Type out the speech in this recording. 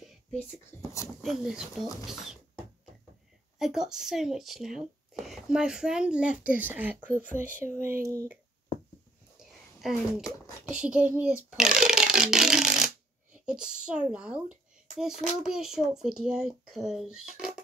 Basically, in this box, I got so much now. My friend left this acupressure ring and she gave me this pot. It's so loud. This will be a short video because